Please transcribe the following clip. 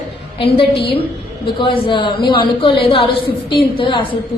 And the team, because మేము అనుకోలేదు ఆ రోజు 15th అసలు.